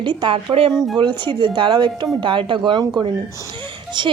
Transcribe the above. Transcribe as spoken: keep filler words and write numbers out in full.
তারপরে আমি বলছি যে দাঁড়াও একটু, আমি ডালটা গরম করে নিই। সে।